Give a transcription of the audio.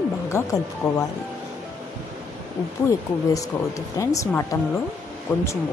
బాగా కలుపుకోవాలి. ఉప్పు ఎక్కువ వేసుకోవద్దు ఫ్రెండ్స్, మటన్లో కొంచెం.